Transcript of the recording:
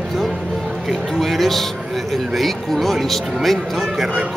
Que tú eres el vehículo, el instrumento que recoge.